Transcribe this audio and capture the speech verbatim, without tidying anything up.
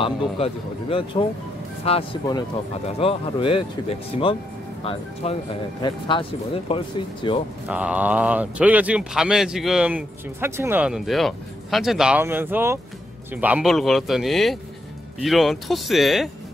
만보까지 걸으면 총 사십 원을 더 받아서 하루에 최 맥시멈 한 백사십 원을 벌 수 있죠. 아, 저희가 지금 밤에 지금, 지금 산책 나왔는데요. 산책 나오면서 지금 만보를 걸었더니 이런 토스에